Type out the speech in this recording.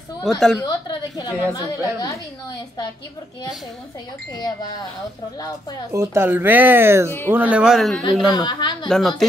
O tal... Y otra de que la mamá de la Gaby no está aquí porque ella, según sé yo, que ella va a otro lado, pues. O tal vez uno le va la noticia.